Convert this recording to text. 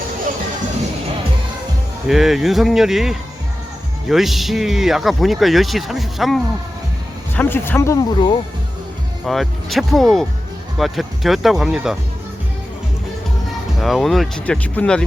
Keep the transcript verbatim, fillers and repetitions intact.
예, 윤석열이 열 시, 아까 보니까 열 시 삼십삼, 삼십삼 분부로 아, 체포가 되, 되었다고 합니다. 아, 오늘 진짜 기쁜 날입니다.